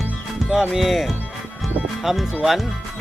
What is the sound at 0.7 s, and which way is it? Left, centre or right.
Speech, centre.